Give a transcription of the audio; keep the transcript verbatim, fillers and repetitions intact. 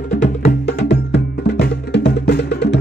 (no speech)